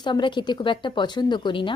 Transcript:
আমরা খেতে খুব একটা পছন্দ করি না।